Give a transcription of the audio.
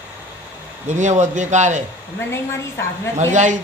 दुनिया बहुत बेकार है। मैं नहीं मरी साथ में। मर जाएगी।